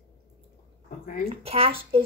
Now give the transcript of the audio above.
Okay. Cash is.